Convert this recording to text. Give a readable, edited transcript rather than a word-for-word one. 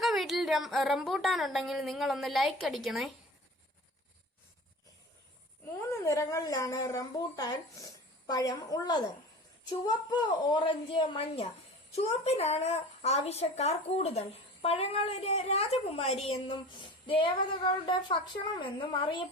വീട്ടിൽ റംബൂട്ടാൻ ഉണ്ടെങ്കിൽ നിങ്ങളൊന്ന് ലൈക്ക് അടിക്കണേ. മൂന്ന് നിറങ്ങളിലാണ് റംബൂട്ടാൻ പഴം ഉള്ളത്. ചുവപ്പ്, ഓറഞ്ച്, മഞ്ഞ. ചുവപ്പിനാണ് ആവശ്യക്കാർ കൂടുതൽ. പഴങ്ങളുടെ രാജകുമാരി എന്നും ദേവതകളുടെ ഭക്ഷണമെന്നും.